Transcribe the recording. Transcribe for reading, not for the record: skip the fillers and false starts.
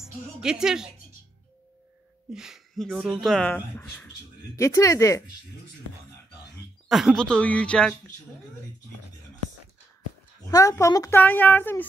Getir. Yoruldu ha. Getir hadi. Bu da uyuyacak. Ha, Pamuk'tan yardım.